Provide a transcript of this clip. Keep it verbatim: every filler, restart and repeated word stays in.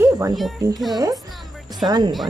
One होती है सन।